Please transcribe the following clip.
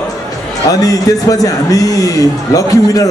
अनि त्यसपछि हामी लकी विनर।